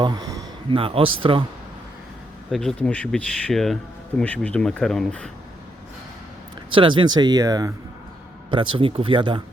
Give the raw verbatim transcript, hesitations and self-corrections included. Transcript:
Na ostro. Także to musi być, e, to musi być do makaronów. Coraz więcej e, pracowników jada.